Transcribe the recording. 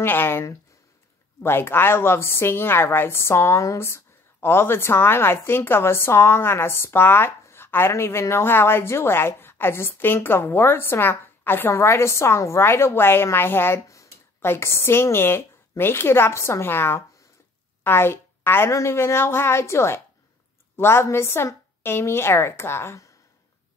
And like, I love singing. I write songs all the time. I think of a song on a spot. I don't even know how I do it. I just think of words somehow. I can write a song right away in my head, like sing it, make it up somehow. I don't even know how I do it. Love, Miss Amy Erica.